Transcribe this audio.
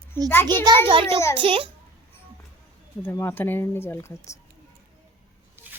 নিচে দিয়ে তাও জল টপছে। ওদের মাথা নেড়ে নিয়ে জল খাচ্ছে।